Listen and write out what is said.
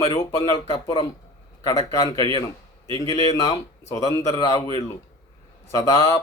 രൂപങ്ങൾക്കപ്പുറം കടക്കാൻ കഴിയണം. എങ്കിലേ നാം സ്വതന്ത്രരാകുകയുള്ളൂ. സദാ.